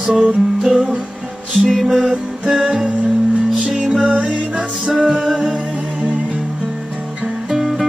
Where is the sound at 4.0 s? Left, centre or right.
Right.